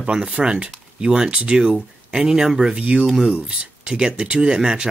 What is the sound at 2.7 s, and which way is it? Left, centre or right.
Speech, right.